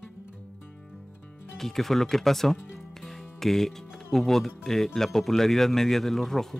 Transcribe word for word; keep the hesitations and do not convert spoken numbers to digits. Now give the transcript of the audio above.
Aquí, ¿qué fue lo que pasó? Que hubo eh, la popularidad media de los rojos.